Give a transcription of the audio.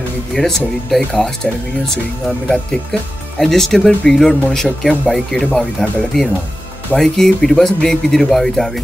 විදියට solid die cast aluminium swing arm එකත් එක්ක ඇඩ්ජස්ටබල් ප්‍රීලෝඩ් මොනොෂොක් එකක් බයික් එකට භාවිතා කරලා තියෙනවා. බයික් එකේ පිටුපස බ්‍රේක් විදියට භාවිතා වෙන්නේ.